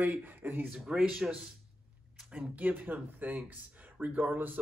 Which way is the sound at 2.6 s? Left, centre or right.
Right.